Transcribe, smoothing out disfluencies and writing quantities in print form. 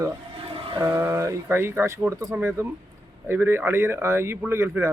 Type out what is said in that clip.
ഈ കൈ കാശ് കൊടുത്ത സമയത്തും ഇവർ അളിയൻ, ഈ പുള്ളി ഗൾഫിലായിരുന്നു.